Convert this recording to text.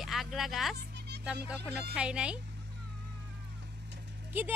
আগ্রা গাছ তো আমি কখনো খাই নাই। কি?